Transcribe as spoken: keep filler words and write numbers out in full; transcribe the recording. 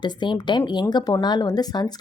The same time எங்கே போனாலும் வந்து சன்ஸ்க்ரீன்.